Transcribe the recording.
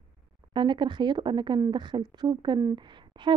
أنا كنخيط وأنا كندخل الثوب، كنحاول.